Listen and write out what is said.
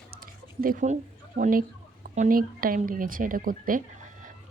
দেখুন, অনেক অনেক টাইম লেগেছে এটা করতে।